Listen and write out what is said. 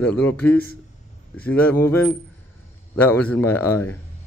That little piece, you see that moving? That was in my eye.